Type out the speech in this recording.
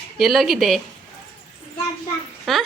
ಎಲ್ಲೋಗಿದ್ದೆ? ಹಾಂ.